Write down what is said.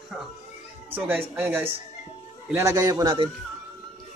So guys, ayan guys. Ilalagay na po natin.